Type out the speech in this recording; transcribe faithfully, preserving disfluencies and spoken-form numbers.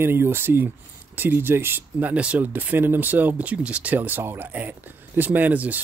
And you'll see T D Jakes not necessarily defending himself, but you can just tell it's all an act. This man is as